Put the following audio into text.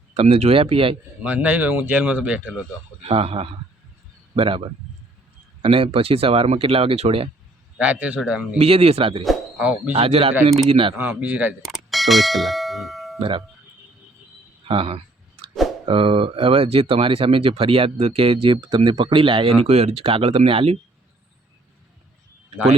તમને જોયા પીઆઈ? મને નહીં, હું જેલમાં તો બેઠેલો હતો આખો દિવસ. હા હા હા બરાબર. અને પછી સવારમાં કેટલા વાગે છોડ્યા? રાત્રે છોડ્યા અમને. બીજે દિવસ રાત્રે? હા, બીજી. આજે રાતને બીજી રાત? હા, બીજી રાત્રે. 24 કલાક. બરાબર. હા હા. હવે જે તમારી સામે જે ફરિયાદ કે જે તમને પકડી લાયા એની કોઈ અરજી કાગળ તમને આલ્યું? ના.